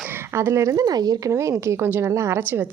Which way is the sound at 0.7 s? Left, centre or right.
Right.